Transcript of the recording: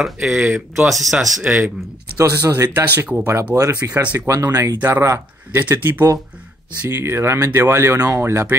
Todos esos detalles como para poder fijarse cuando una guitarra de este tipo, si realmente vale o no la pena.